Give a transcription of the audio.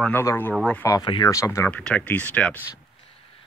Another little roof off of here, something to protect these steps.